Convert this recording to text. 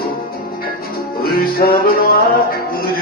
Rue Saint-Benoît, rue du